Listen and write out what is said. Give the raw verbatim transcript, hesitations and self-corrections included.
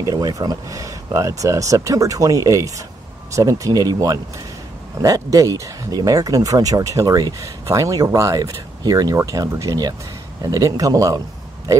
Get away from it. But uh, September twenty-eighth, seventeen eighty-one. On that date, the American and French artillery finally arrived here in Yorktown, Virginia, and they didn't come alone. They